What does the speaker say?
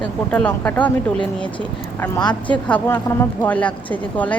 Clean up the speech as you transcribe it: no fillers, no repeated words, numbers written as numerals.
গোটা লঙ্কাটাও আমি ডলে নিয়েছি। আর মাছ যে খাবো এখন আমার ভয় লাগছে যে গলায়।